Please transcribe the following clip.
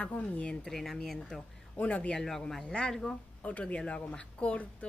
Hago mi entrenamiento. Unos días lo hago más largo, otros días lo hago más corto.